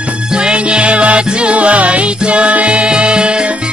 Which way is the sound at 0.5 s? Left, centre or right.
Right.